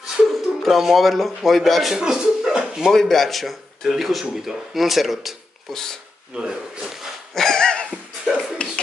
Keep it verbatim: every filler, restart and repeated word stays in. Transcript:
Prova a muoverlo, muovi il braccio. Muovi il braccio. Te lo dico subito. Non si è rotto. Posto. Non è rotto.